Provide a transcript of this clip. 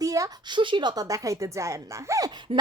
দিয়া সুশীলতা দেখাইতে যায় না। হ্যাঁ।